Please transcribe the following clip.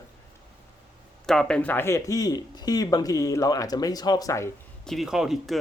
ก็เป็นสาเหตุที่บางทีเราอาจจะไม่ชอบใส่ critical trigger.